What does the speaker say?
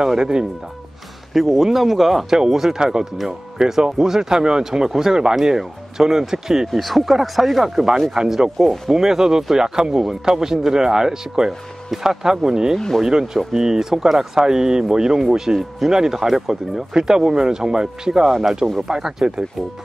해드립니다. 그리고 옷나무가 제가 옷을 타거든요. 그래서 옷을 타면 정말 고생을 많이 해요. 저는 특히 이 손가락 사이가 많이 간지럽고 몸에서도 또 약한 부분 타보신 분들은 아실 거예요. 이 사타구니 뭐 이런 쪽, 이 손가락 사이 뭐 이런 곳이 유난히 더 가렵거든요. 긁다 보면 정말 피가 날 정도로 빨갛게 되고.